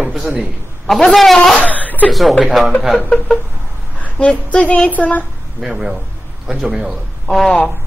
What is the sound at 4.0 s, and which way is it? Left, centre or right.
Speech, left.